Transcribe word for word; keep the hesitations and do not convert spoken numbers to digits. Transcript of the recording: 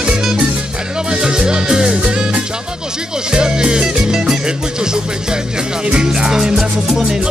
En el noventa y siete, Chamaco cinco siete, el Cuicho su pequeña He visto en brazos con el.